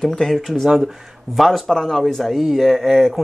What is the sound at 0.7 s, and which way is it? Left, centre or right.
Speech, centre.